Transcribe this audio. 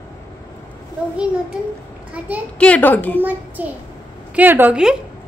Doggy নতুন খাটে। কে doggy? ঘুমাচ্ছে। কে ডগি?